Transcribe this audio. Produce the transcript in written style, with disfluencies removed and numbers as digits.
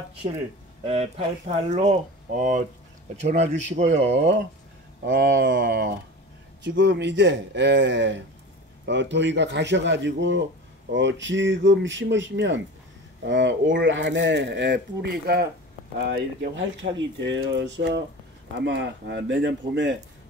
4788로 전화 주시고요. 지금 이제 더위가 가셔가지고 지금 심으시면 올 한해 뿌리가 이렇게 활착이 되어서 아마 내년 봄에.